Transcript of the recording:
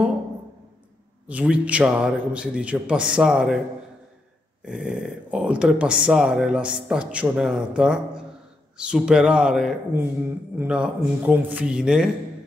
Switchare, come si dice, passare, oltrepassare la staccionata, superare un confine.